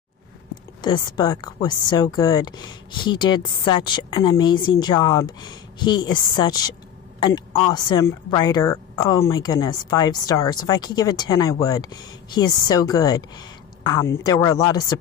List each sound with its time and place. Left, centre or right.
0.8 s speech: centre